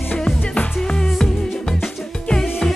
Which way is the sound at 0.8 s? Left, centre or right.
Centre.